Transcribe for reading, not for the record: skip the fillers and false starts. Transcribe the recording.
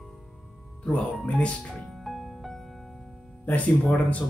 through our ministry. That's the importance of